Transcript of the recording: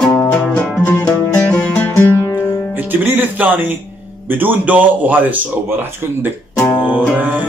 التمرين الثاني بدون دو، وهذه الصعوبة راح تكون عندك دو ري.